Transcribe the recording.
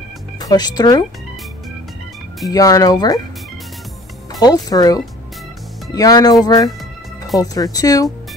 Push through, yarn over, pull through, yarn over, pull through 2,